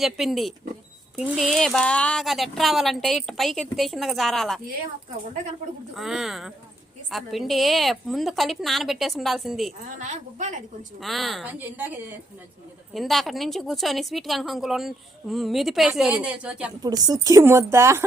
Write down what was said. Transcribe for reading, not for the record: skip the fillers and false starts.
చెప్పింది పిండి బాగా అది ఎట్ట రావాలంటే ఇట్ట పైకి ఎత్తితే కిందకి జారాల. ఆ పిండి ముందు కలిపి నానబెట్టేసి ఉండాల్సింది. ఇందాకటి నుంచి కూర్చొని స్వీట్ కనుకంకులు మిదిపేసారు. ఇప్పుడు సుక్కి ముద్ద.